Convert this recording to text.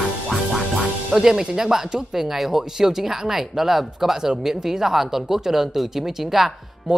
Đầu tiên mình sẽ nhắc bạn chút về ngày hội siêu chính hãng này, đó là các bạn sẽ được miễn phí giao hàng toàn quốc cho đơn từ 99k.